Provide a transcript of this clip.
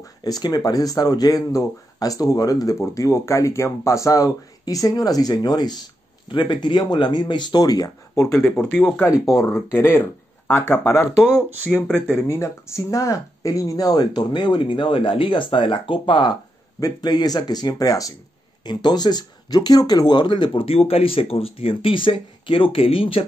Es que me parece estar oyendo a estos jugadores del Deportivo Cali que han pasado. Y señoras y señores, repetiríamos la misma historia, porque el Deportivo Cali, por querer acaparar todo, siempre termina sin nada, eliminado del torneo, eliminado de la liga, hasta de la Copa Betplay esa que siempre hacen. Entonces, yo quiero que el jugador del Deportivo Cali se concientice, quiero que el hincha